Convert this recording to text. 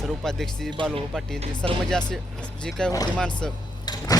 तर उपाध्यक्ष बालू पाटील, ते सर्व म्हणजे असे जे काय होते माणसं.